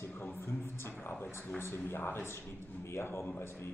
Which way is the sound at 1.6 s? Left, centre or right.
Left.